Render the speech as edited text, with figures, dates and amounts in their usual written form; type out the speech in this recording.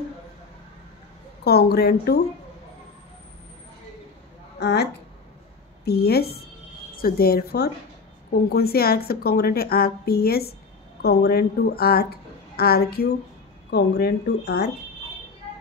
Congruent to arc PS. So therefore कौन कौन से arc सब congruent है? Arc PS congruent to arc RQ congruent to arc.